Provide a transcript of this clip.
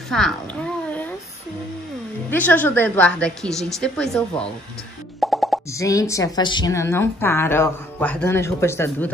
Fala. Ah, é assim, olha. Deixa eu ajudar a Eduarda aqui, gente. Depois eu volto. Gente, a faxina não para, ó. Guardando as roupas da Duda.